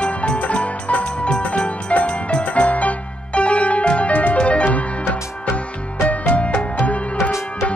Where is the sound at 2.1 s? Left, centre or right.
Left.